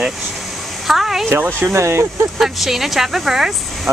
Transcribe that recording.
Next. Hi. Tell us your name. I'm Sheena Chapman-Burris.